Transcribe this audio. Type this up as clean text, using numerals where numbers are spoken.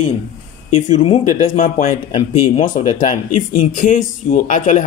If you remove the decimal point and pay, most of the time, if in case you actually